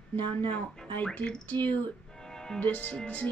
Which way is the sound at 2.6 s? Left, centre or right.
Left.